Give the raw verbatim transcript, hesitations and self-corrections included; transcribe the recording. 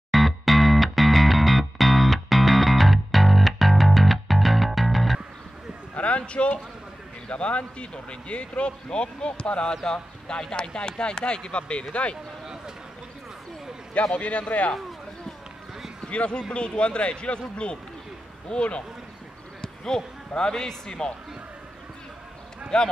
Arancio, vieni davanti, torna indietro, blocco, parata. Dai, dai, dai, dai, dai, che va bene, dai. Andiamo, vieni Andrea. Gira sul blu tu Andrea, gira sul blu. Uno, giù, bravissimo. Andiamo.